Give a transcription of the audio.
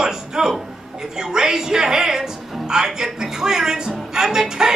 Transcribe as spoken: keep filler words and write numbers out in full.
Do. If you raise your hands, I get the clearance and the case.